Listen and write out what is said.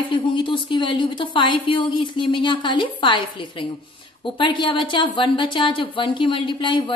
लिखूंगी तो उसकी वैल्यू भी तो 5 ही होगी, इसलिए मैं यहाँ खाली 5 लिख रही हूँ। ऊपर क्या बचा, 1 बचा। जब 1 की मल्टीप्लाई